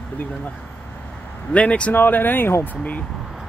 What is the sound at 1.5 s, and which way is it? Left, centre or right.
Speech, centre.